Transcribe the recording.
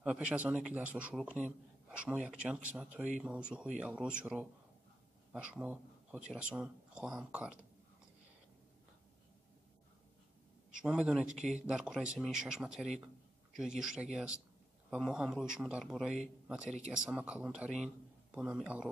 Ва пеш аз оне ки дарсро шурӯъ кунем, ба шумо якчанд қисматҳои мавзӯъҳои Авросиёро ба шумо хотиррасон хоҳам кард. Шумо медонед, ки дар кураи замин шаш материк ҷойгир шудагӣ аст ва мо ҳамроҳи шумо дар бораи материки аз ҳама калонтарин бо номи.